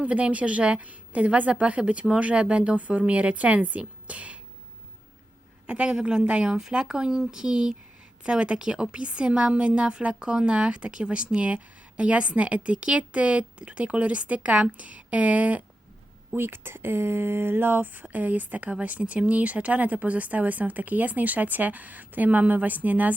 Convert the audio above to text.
Wydaje mi się, że te dwa zapachy być może będą w formie recenzji. A tak wyglądają flakoniki. Całe takie opisy mamy na flakonach, takie właśnie jasne etykiety. Tutaj kolorystyka Wicked Love jest taka właśnie ciemniejsza, czarne, te pozostałe są w takiej jasnej szacie. Tutaj mamy właśnie nazwę.